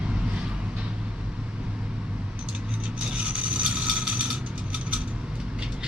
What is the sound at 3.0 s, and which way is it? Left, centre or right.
Vehicle, right.